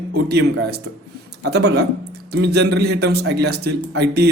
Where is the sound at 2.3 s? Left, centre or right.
Right.